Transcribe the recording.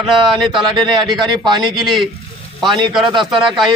आणि तलाठीने या ठिकाणी पाहणी केली. पाहणी करत असताना काही.